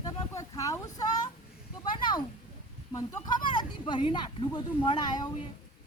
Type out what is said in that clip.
તમારે કોઈ ખાવું છે તો બનાવું. મને તો ખબર હતી ભરીને આટલું બધું મણ આવ્યું એ.